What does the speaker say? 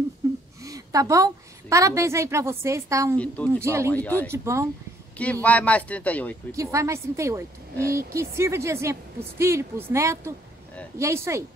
Tá bom? Segura. Parabéns aí pra vocês, tá? Um dia lindo, aí, tudo de bom. Que vai mais 38. Que vai mais 38. É. E que sirva de exemplo pros filhos, pros netos. É. E é isso aí.